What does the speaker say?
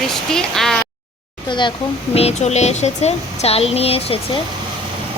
বৃষ্টি। আর তো দেখো মেয়ে চলে এসেছে, চাল নিয়ে এসেছে।